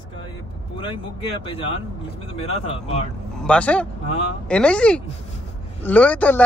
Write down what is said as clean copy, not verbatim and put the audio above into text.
इसका ये पूरा ही मुक गया पहचान, बीच में तो मेरा था पार्ट। बस? हाँ। एनर्जी लोहे तो।